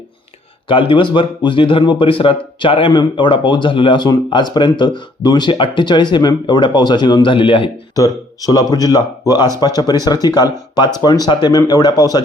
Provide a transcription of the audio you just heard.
काल दिवसभर उजनी धरण व परिसरात 4 mm एवढा पाऊस झालेला असून आजपर्यंत 248 mm एवढ्या पावसाची नोंद झालेली आहे. तर सोलापूर जिल्हा व आसपासच्या परिसरातही काल 5.7 mm एवढ्या पावसाची.